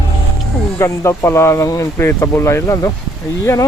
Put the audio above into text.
Ang ganda pala ng inflatable island, oh. Ayan, oh.